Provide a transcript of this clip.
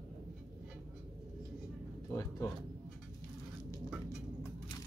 To je to.